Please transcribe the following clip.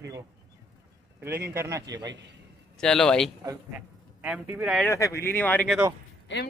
लेकिन करना चाहिए भाई। चलो भाई। MTB rider से व्हीली नहीं मारेंगे तो।